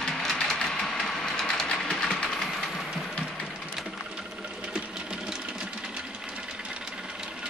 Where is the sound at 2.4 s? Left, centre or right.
Centre.